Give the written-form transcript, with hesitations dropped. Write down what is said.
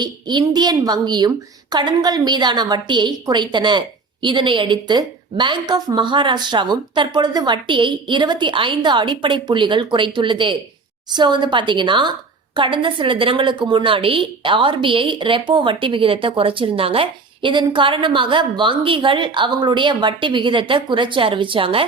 Indian வங்கியும் கடன்கள் மீதான வட்டியை குறைத்தன. இதனை அடுத்து பேங்க் ஆஃப் மகாராஷ்டிராவும் தற்பொழுது வட்டியை 25 அடிப்படை புள்ளிகள் குறைத்துள்ளது. சோ வந்து பாத்தீங்கன்னா கடந்த சில தினங்களுக்கு முன்னாடி ஆர்பிஐ ரெப்போ வட்டி விகிதத்தை குறைச்சிருந்தாங்க. இதன் காரணமாக வங்கிகள் அவங்களுடைய வட்டி விகிதத்தை குறைச்சு அறிவிச்சாங்க.